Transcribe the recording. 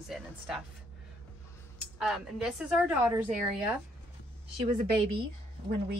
In and stuff. And this is our daughter's area. She was a baby when we